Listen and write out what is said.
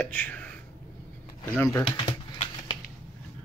The number.